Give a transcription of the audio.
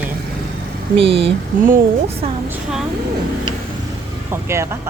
มีหมูสามชั้น ของแกปะ